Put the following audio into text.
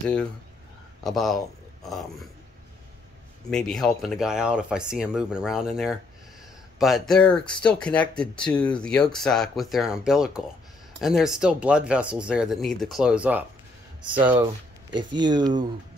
Do about maybe helping the guy out if I see him moving around in there. But they're still connected to the yolk sac with their umbilical, and there's still blood vessels there that need to close up. So if you